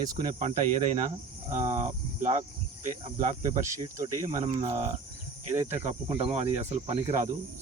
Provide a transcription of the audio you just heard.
వేసుకునే పంట ఏదైనా black paper sheet తోటి మనం ఏదైతే కప్పుకుంటామో అది అసలు పనికిరాదు.